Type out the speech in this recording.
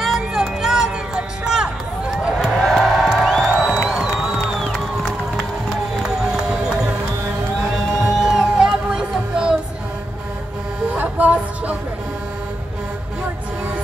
Tens of thousands of trucks. To the families of those who have lost children, your tears